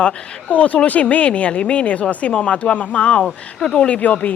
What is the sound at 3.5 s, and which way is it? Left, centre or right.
Speech, centre.